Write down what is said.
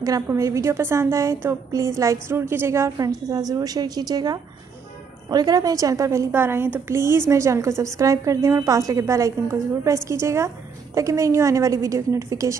अगर आपको मेरी वीडियो पसंद आए तो प्लीज़ लाइक ज़रूर कीजिएगा और फ्रेंड्स के साथ ज़रूर शेयर कीजिएगा। और अगर आप मेरे चैनल पर पहली बार आए हैं तो प्लीज़ मेरे चैनल को सब्सक्राइब कर दें और पास लगे बेल आइकन को ज़रूर प्रेस कीजिएगा ताकि मेरी न्यू आने वाली वीडियो की नोटिफिकेशन।